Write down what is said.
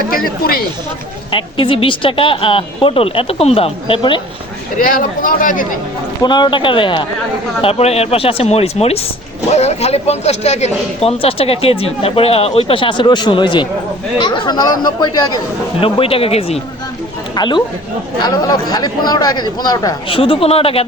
KG 20। 1 KG 20 টাকা পটল, এত কম দাম। তারপরে? রেহা হলো 15 টাকা কেজি। 15 টাকা রেহা। তারপরে এর পাশে আছে মরিচ। মরিচ? খালি 50 টাকা কেজি। 50 টাকা কেজি। তারপরে ওই পাশে আছে রসুন, ওই যে। রসুন হলো 90 টাকা কেজি। 90 টাকা কেজি। আলু? আলু হলো খালি 15 টাকা কেজি, 15 টাকা। শুধু 15 টাকা।